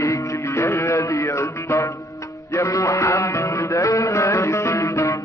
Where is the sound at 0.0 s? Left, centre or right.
Left.